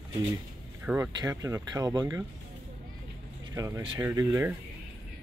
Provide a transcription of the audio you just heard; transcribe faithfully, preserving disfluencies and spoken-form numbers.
The heroic captain of Cowabunga. He's got a nice hairdo there.